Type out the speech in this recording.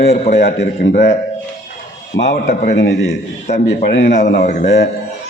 வரவேற்புரையாற்றியிருக்கின்ற மாவட்ட பிரதிநிதி தம்பி பழனிநாதன் அவர்களே,